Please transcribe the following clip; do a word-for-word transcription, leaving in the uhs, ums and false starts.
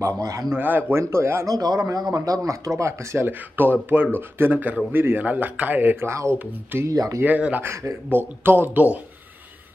Vamos a dejarnos ya de cuento ya, no, que ahora me van a mandar unas tropas especiales. Todo el pueblo tienen que reunir y llenar las calles de clavo, puntilla, piedra, eh, todo.